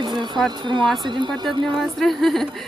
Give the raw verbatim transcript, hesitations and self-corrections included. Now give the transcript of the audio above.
Foarte frumoasă din partea dumneavoastră.